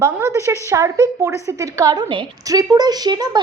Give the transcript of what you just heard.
বাংলাদেশের সার্বিক পরিস্থিতির কারণে ত্রিপুরায় সেনাবাহিনী।